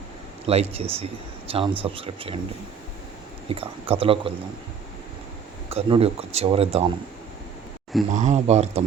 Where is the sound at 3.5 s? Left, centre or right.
Right.